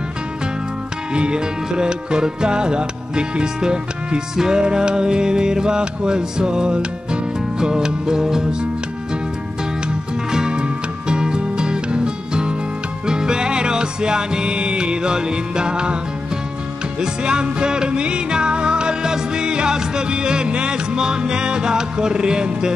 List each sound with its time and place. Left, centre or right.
1.1 s music: right
10.3 s music: centre
17.0 s music: right